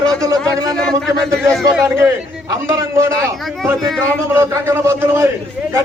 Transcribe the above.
రోజుల్లో జగనన్నను ముఖ్యమంత్రి చేసుకోవడానికి అందరం కూడా ప్రతి గ్రామంలో కంకణబద్ధులమై.